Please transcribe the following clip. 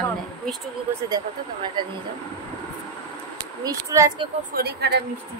মিষ্টু কি করছে দেখো তো, ক্যামেরাটা নিয়ে যাও। মিষ্টুর আজকে খুব শরীর খারাপ। মিষ্টু।